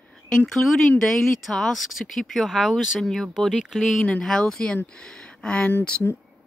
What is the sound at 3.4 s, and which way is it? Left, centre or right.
Speech, centre.